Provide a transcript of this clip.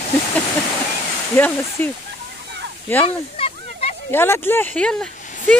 يلا سير، يلا يلا تلاح، يلا سير.